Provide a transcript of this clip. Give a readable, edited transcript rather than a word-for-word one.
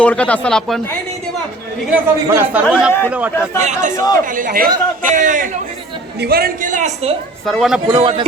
ओळखत असाल आपण. काय नाही देवा, विघ्नाचा विघ्न. बघा, सर्वांना फुलं वाटतात. हे आता संकट आलेलं आहे, ते निवारण केलं असतं. सर्वांना फुलं वाटण्याचं.